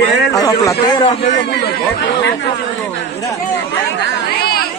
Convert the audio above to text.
A los plateros.